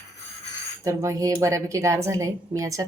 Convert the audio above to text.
तर मग हे बऱ्यापैकी गार झालं आहे. मी याच्यात.